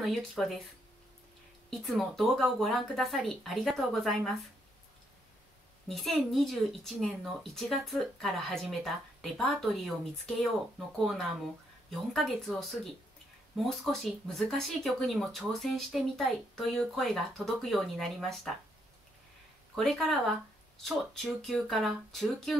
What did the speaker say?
のゆきこです。いつも動画をご覧くださりありがとうございます。2021年の1月から始めたレパートリーを見つけようのコーナーも4ヶ月を過ぎ、もう少し難しい曲にも挑戦してみたいという声が届くようになりました。これからは初中級から中級。